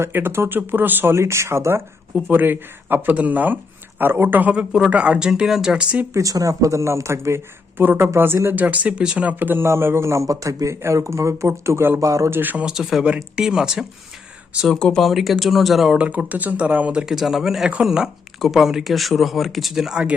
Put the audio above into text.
এটা তো হচ্ছে পুরো সলিড সাদা, উপরে আপনাদের নাম, আর ওটা হবে পুরোটা আর্জেন্টিনার জার্সি, পিছনে আপনাদের নাম থাকবে। পুরোটা ব্রাজিলের জার্সি, পিছনে আপনাদের নাম এবং নাম্বার থাকবে। এরকমভাবে পর্তুগাল বা আরও যে সমস্ত ফেভারিট টিম আছে। সো কোপা আমেরিকার জন্য যারা অর্ডার করতে চান তারা আমাদেরকে জানাবেন, এখন না, কোপা আমেরিকা শুরু হওয়ার কিছুদিন আগে।